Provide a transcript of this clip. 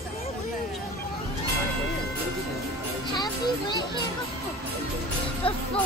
Have you went here before?